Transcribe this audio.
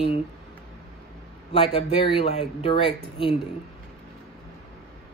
Like a very like direct ending.